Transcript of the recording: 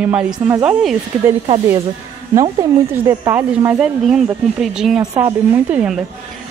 Minimalista, mas olha isso, que delicadeza. Não tem muitos detalhes, mas é linda, compridinha, sabe? Muito linda.